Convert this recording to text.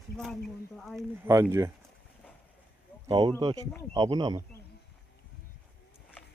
Var mı onda aynı? Hangi? Ha, orada açın. Ha, buna mı?